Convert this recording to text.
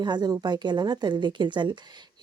हा जर उपाय केला ना तरी देखील चालेल.